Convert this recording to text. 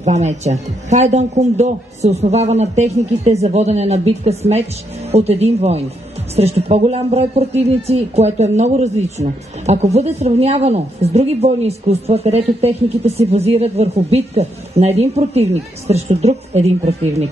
Два меча. Хайдан Кумдо се основава на техниките за водене на битка с меч от един воин срещу по-голям брой противници, което е много различно. Ако бъде сравнявано с други бойни изкуства, където техниките се базират върху битка на един противник срещу друг един противник.